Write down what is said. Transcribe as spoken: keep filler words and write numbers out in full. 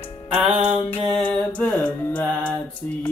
I'll never lie to you.